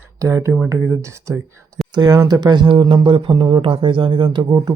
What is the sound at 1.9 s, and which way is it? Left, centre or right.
Speech, right.